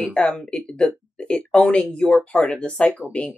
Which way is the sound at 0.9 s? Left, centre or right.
Left.